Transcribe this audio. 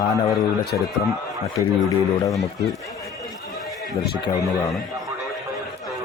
മഹാനവറുകളുടെ ചരിത്രം മറ്റൊരു വീഡിയോയിലൂടെ നമുക്ക് ദർശിക്കാവുന്നതാണ്.